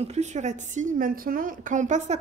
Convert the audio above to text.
Plus sur Etsy. Maintenant, quand on passe à